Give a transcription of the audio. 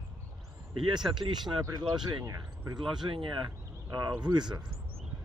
Есть отличное предложение. Предложение вызов.